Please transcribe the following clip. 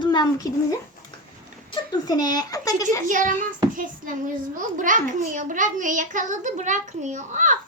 Ben bu kedimizi. Tuttum seni. Evet Küçük yaramaz Tesla'mız bu. Bırakmıyor, bırakmıyor. Yakaladı, bırakmıyor. Ah!